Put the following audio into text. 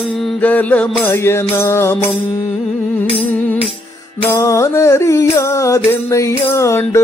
மங்களமய நாமம் நான் அறியாதென்னை ஆண்ட.